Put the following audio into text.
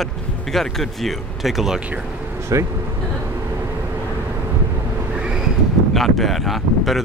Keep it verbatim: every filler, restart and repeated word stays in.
We got a good view. Take a look here. See? Not bad, huh? Better.